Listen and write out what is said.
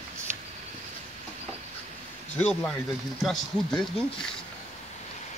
Het is heel belangrijk dat je de kast goed dicht doet.